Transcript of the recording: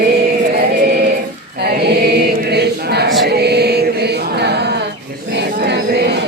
Hare Krishna Hare Krishna Krishna.